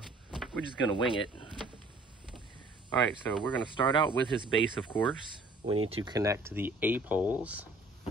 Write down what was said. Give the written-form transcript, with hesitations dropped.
We're just gonna wing it. All right, so we're gonna start out with his base, of course. We need to connect the A poles.